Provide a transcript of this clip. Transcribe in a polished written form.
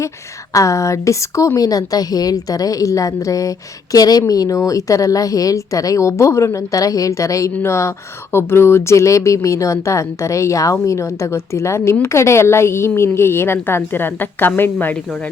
Disco ಮೀನು ಅಂತ ಹೇಳ್ತಾರೆ, ಇಲ್ಲಾಂದರೆ ಕೆರೆ ಮೀನು ಈ ಥರ ಎಲ್ಲ ಹೇಳ್ತಾರೆ. ಒಬ್ಬೊಬ್ರು ಒಂದೊಂದು ಥರ ಹೇಳ್ತಾರೆ. ಇನ್ನು ಒಬ್ಬರು ಜಿಲೇಬಿ ಮೀನು ಅಂತ ಅಂತಾರೆ. ಯಾವ ಮೀನು ಅಂತ ಗೊತ್ತಿಲ್ಲ. ನಿಮ್ಮ ಕಡೆ ಎಲ್ಲ ಈ ಮೀನಿಗೆ ಏನಂತ ಅಂತೀರಾ ಅಂತ ಕಮೆಂಟ್ ಮಾಡಿ ನೋಡೋಣ.